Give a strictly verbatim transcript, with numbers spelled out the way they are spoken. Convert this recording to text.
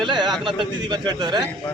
ಅದನ್ನ ತೆಗ್ದಿದೀವಿ ಅಂತ ಹೇಳ್ತಾರೆ.